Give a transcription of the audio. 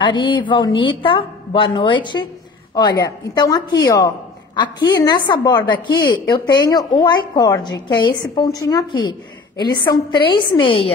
Ari Valnita, boa noite. Olha, então aqui, ó, aqui nessa borda aqui, eu tenho o I-cord, que é esse pontinho aqui. Eles são 3 meia.